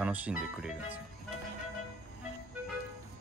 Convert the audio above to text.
楽しんでくれるんですよ。